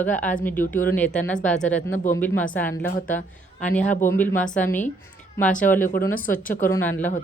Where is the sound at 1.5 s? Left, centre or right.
Left.